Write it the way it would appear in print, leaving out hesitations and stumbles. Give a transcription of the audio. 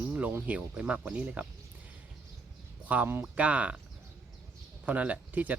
ลงเหวไปมากกว่านี้เลยครับ ความกล้า เท่านั้นแหละที่จะ